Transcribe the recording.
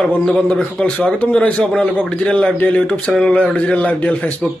বন্ধু বান্ধৱীসকল, স্বাগতম জনাইছোঁ আপোনালোকক digital life DL YouTube চেনেললৈ আৰু digital life DL Facebook.